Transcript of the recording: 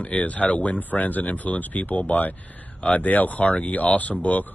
Is How to Win Friends and Influence People by Dale Carnegie. Awesome book.